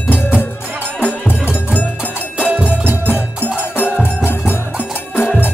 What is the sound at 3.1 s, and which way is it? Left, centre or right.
Music, left.